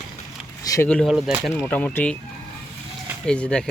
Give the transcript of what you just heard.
সেগুলি হলো দেখেন মোটামুটি এই যে দেখেন।